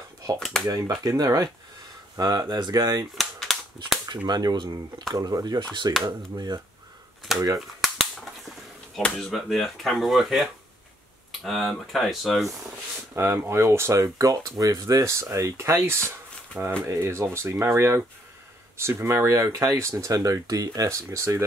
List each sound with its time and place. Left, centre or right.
0.4 s speech: centre
0.7 s speech: right
3.2 s a sound: centre
4.1 s speech: right
5.1 s speech: right
7.8 s cap gun: centre
9.0 s speech: centre
13.1 s speech: right
14.1 s speech: right